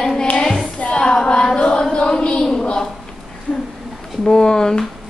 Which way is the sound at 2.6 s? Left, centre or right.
Centre.